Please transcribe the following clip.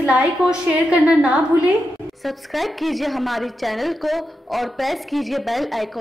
Like और share करना ना भूलें। सब्सक्राइब कीजिए हमारे चैनल को और प्रेस कीजिए बेल आइकॉन।